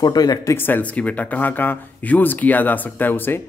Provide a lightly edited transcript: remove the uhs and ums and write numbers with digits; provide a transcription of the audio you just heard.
Photo electric sales की बेटा, कहाँ कहाँ यूज किया जा सकता है उसे।